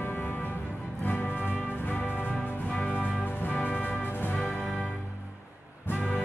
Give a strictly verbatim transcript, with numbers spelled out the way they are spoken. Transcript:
(no speech)